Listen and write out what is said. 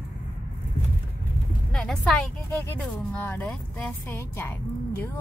Này nó xây cái đường để xe chạy dữ.